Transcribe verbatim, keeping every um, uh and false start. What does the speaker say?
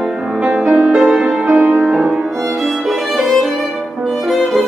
(no speech)